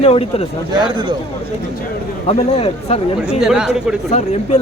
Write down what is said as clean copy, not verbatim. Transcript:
ಹೊಡಿತಾರೆ ಸರ್. ಯಾರ್ದಿದು? ಆಮೇಲೆ sir, MP sir, MP.